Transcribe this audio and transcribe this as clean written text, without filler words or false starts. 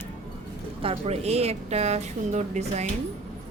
তারপরে এই একটা সুন্দর ডিজাইন।